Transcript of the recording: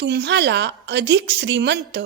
तुम्हाला अधिक श्रीमंत.